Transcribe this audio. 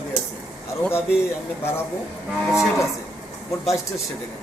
আছে, আরও গাভি আমি বাড়াবো। শেড আছে মোট 22টা শেড এখানে।